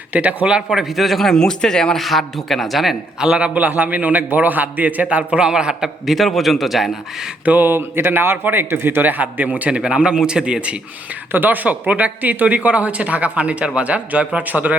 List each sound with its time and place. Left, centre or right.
0.1 s speech: right; by 2.0 s centre
2.0 s speech: centre
3.2 s a man's voice: centre
6.1 s speech: centre
7.4 s a man's voice: right
11.3 s speech: right